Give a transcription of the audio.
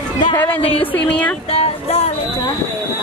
Kevin, did you see Mia?